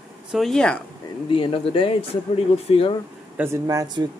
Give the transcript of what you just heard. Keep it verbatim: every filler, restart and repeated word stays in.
So yeah, in the end of the day, it's a pretty good figure. Does it match with